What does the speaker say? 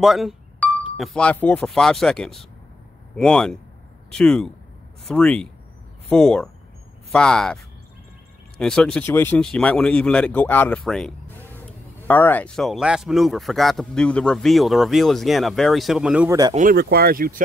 Button and fly forward for 5 seconds. 1, 2, 3, 4, 5. And in certain situations, you might want to even let it go out of the frame. All right, so last maneuver, forgot to do the reveal. The reveal is, again, a very simple maneuver that only requires you